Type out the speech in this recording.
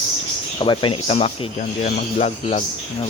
Kabay pa hindi kita maakig, hindi lang mag-vlog-vlog.